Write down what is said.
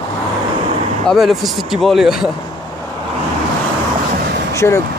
Ha böyle fıstık gibi oluyor. Şöyle.